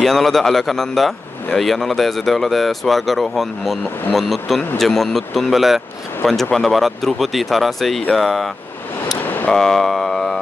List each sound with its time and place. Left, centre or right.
0.0 s a man's voice: centre
9.2 s a sound: left
9.5 s speech: centre